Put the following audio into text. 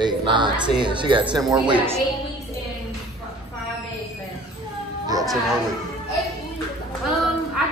8, 9, 10. She got 10 more weeks. 8 weeks and 5 days left. Yeah, 10 more weeks. I